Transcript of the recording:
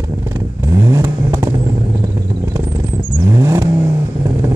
(no speech)